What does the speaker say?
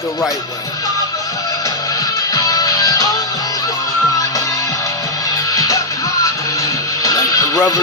The right way. Reverend.